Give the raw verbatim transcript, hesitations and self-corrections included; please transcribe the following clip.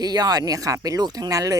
ที่ยอดเนี่ยค่ะ เป็นลูกทั้งนั้นเลย